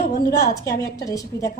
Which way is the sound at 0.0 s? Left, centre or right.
Left.